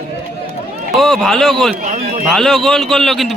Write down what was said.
ও ভালো গোল, ভালো গোল করলো কিন্তু।